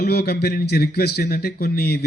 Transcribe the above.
Volvo company నుంచి request ఏంటంటే కొన్ని.